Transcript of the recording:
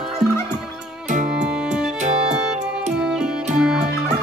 (no speech)